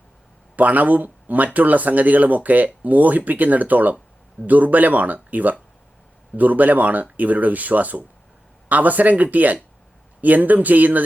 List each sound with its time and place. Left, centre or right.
0.5 s speech: right